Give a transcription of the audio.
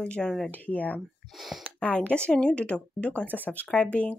Johnred here. In case you're new, do consider subscribing.